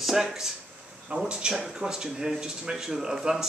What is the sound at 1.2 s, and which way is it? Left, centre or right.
Speech, centre.